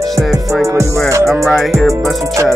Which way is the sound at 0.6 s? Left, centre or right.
Right.